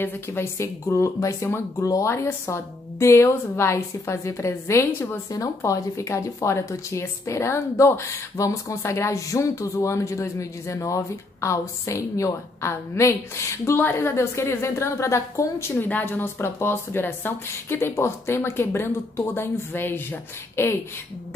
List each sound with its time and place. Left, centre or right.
0.0 s a woman's voice: left